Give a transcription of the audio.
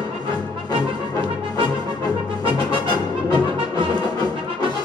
(no speech)